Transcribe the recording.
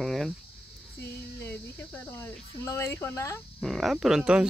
Con él. Sí, le dije, pero no me dijo nada. Ah, pero entonces.